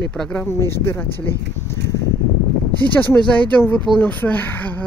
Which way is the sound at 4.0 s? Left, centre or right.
Centre.